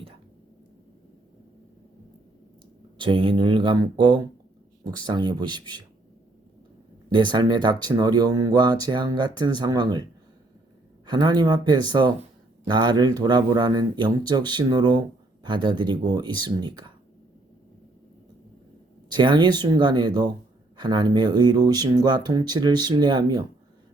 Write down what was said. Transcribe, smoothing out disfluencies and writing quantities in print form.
조용히 눈을 감고 묵상해 보십시오. 내 삶에 닥친 어려움과 재앙 같은 상황을 하나님 앞에서 나를 돌아보라는 영적 신호로 받아들이고 있습니까? 재앙의 순간에도 하나님의 의로우심과 통치를 신뢰하며